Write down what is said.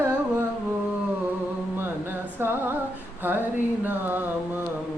మనసా హరినామము.